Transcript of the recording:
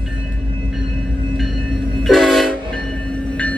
(no speech)